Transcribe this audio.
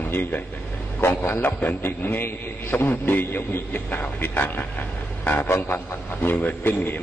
Như vậy. Con cá lóc thì đi ngay, sống đi giống như chiếc tàu đi thẳng, vân vân. Nhiều người kinh nghiệm.